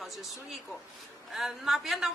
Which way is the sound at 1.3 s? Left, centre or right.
Centre.